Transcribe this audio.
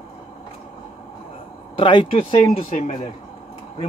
Try to same to same method.